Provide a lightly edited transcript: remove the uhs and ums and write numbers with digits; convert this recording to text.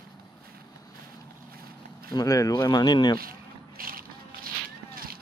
มาเลยลูกไอ้มานินเนี่ย